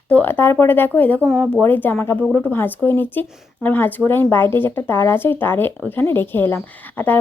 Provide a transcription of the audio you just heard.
তো তারপরে দেখো এরকম আমার বরের জামা কাপড়গুলো একটু ভাঁজ করে নিচ্ছি, আর ভাঁজ করে আমি বাইরে যে একটা তার আছে ওই তারে ওইখানে রেখে এলাম। আর তার।